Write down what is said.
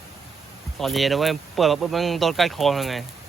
ตอนเย็นนะเว้ยเปิดมาปุ๊บมันโดนใกล้คอยังไง